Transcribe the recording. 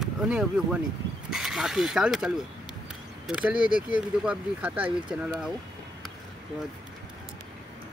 नहीं, अभी हुआ नहीं, बाकी चालू चालू है। तो चलिए देखिए वीडियो को आप दिखाता है एक चैनल रहा हो तो।